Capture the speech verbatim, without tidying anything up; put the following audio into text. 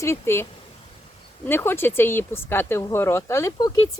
Цвіти. Не хочеться її пускати в город, але поки.